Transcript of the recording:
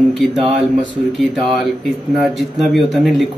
की दाल, मसूर की दाल, इतना जितना भी होता है ना।